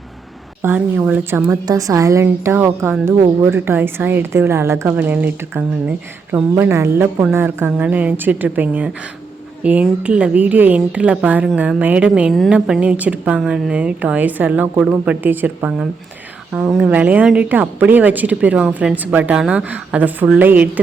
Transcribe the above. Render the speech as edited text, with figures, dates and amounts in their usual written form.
பாருங்கள், எவ்வளோ சமத்தாக சைலண்ட்டாக உட்காந்து ஒவ்வொரு டாய்ஸாக எடுத்து இவ்வளோ அழகாக விளையாண்டுட்டு இருக்காங்கன்னு. ரொம்ப நல்ல பொண்ணாக இருக்காங்கன்னு நினச்சிட்ருப்பீங்க. என்ட்டில் வீடியோ என்ட்டில் பாருங்கள், மேடம் என்ன பண்ணி வச்சுருப்பாங்கன்னு. டாய்ஸ் எல்லாம் கொடுமைப்படுத்தி வச்சுருப்பாங்க. அவங்க விளையாண்டுட்டு அப்படியே வச்சுட்டு போயிடுவாங்க ஃப்ரெண்ட்ஸ். பட் ஆனால் அதை ஃபுல்லாக எடுத்து.